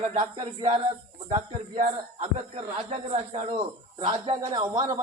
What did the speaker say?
Doctor BR Ambedkar రాజ్యాంగం రాసినాడు. రాజ్యాంగాన్ని అవమాన.